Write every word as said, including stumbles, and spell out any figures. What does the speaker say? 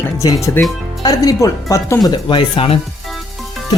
ജനിച്ചത്. താരത്തിനിപ്പോൾ പത്തൊമ്പത് വയസ്സാണ്.